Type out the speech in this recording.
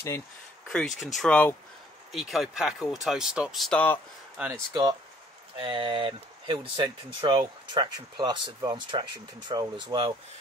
Cruise control, EcoPack auto stop start, and it's got hill descent control, traction plus, advanced traction control as well.